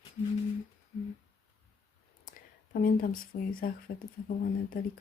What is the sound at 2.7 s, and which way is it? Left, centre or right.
Speech, left.